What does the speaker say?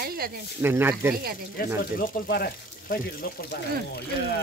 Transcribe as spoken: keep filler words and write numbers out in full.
नाच्दैन। Local पारा, खै local पारा।